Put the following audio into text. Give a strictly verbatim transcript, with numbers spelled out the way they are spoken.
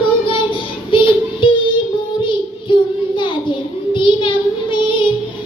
വെട്ടി മുറിക്കുന്നതെന്തിനമ്മേ?